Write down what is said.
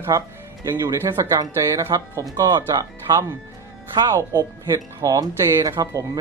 ครับยังอยู่ในเทศกาลเจนะครับผมก็จะทำข้าวอบเห็ดหอมเจนะครับผม